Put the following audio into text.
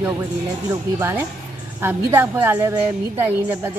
ပြောပွဲတွေလည်းပြုလုပ်ပေးပါတယ်။မီးသတ်အဖွဲ့ကလည်းပဲမီးသတ်ရေးနဲ့ပတ်သက်